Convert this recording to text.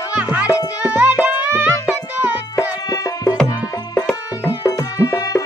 तोहर जोड़ा न दोसर।